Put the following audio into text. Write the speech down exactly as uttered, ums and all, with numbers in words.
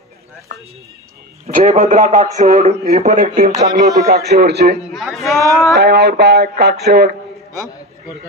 जयभद्रा काकसेवड ही पण एक टीम चांगली होती काकसेवडची. Time out by Kaksewad.